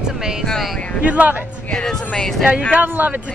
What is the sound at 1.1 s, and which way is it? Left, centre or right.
Speech, right.